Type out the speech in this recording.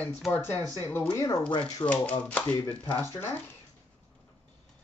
Martin St. Louis and a retro of David Pastrnak.